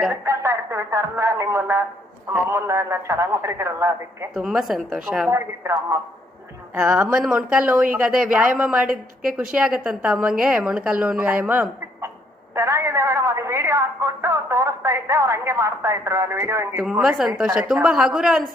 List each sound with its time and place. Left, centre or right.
0.1 s a man's voice: right
4.4 s a woman's voice: centre
5.3 s a man's voice: right
6.7 s a woman's voice: right
12.5 s a woman's voice: right
16.9 s a woman's voice: centre